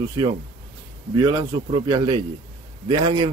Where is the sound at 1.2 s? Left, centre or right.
Centre.